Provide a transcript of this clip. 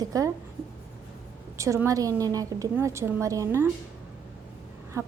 ಇದಕ್ಕೆ ಚುರುಮರಿ ಎಣ್ಣೆನ ಹಾಕಿಟ್ಟಿದ್ನು, ಚುರುಮರಿಯನ್ನು.